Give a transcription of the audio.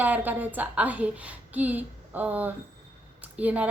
तयार करायचा आहे की येणारा.